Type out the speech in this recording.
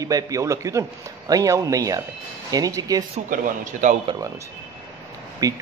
By P આવું લખ્યું હતું ને, અહીં આવું નહીં આવે. એની જગ્યાએ શું કરવાનું છે? તો આવું કરવાનું છે. પી.